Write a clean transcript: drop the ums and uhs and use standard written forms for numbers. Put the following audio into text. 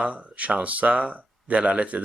şansa delalet.